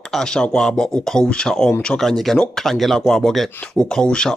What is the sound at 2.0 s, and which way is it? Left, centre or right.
Speech, centre.